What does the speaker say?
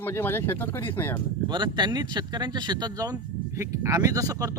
म्हणजे माझ्या शेतात कधीच नाही आलं. बरं, त्यांनी शेतकऱ्यांच्या शेतात जाऊन हे आम्ही जसं करतो.